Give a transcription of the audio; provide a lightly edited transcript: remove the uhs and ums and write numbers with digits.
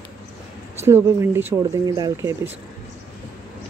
Slow पे भिंडी छोड़ देंगे डाल के अब इसको।